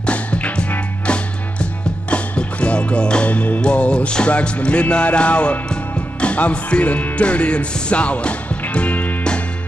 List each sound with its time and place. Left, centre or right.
0.0 s music: left
6.2 s speech: left